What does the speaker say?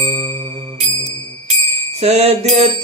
सद्गति।